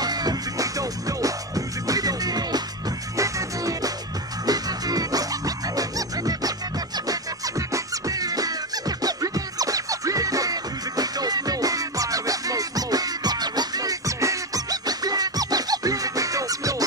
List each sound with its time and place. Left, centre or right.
0.0 s music: right
3.2 s music: right